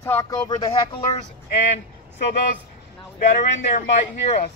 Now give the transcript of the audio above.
Talk over the hecklers, and so those that are in there might hear us.